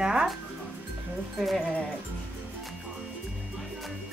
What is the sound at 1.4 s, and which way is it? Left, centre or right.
Speech, centre.